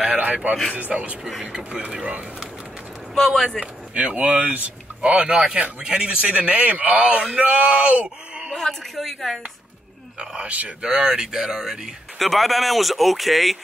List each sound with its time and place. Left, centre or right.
0.1 s a sound: right
0.7 s a man's voice: right
3.2 s speech: centre
3.5 s a man's voice: right
9.0 s speech: centre
10.1 s speech: right
10.8 s speech: centre
12.2 s speech: centre